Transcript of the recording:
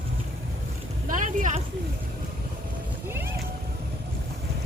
দাঁড়া দিয়ে আসুন।